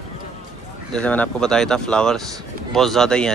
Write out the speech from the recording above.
जैसे मैंने आपको बताया था फ्लावर्स बहुत ज़्यादा ही हैं।